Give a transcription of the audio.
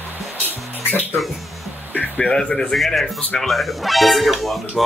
మీరు అసలు నిజంగానే ఎక్స్ప్రెషన్ ఇవ్వలే. నిజంగా బాగుంది.